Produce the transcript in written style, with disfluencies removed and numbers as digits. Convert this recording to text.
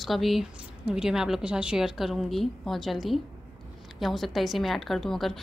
उसका भी वीडियो मैं आप लोग के साथ शेयर करूँगी बहुत जल्दी, या हो सकता है इसे मैं ऐड कर दूँ अगर।